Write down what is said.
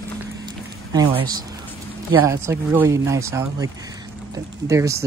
Anyways, yeah, it's like really nice out. Like, there's the